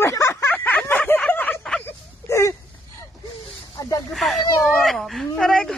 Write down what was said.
Adda gepat ko. Aray ko.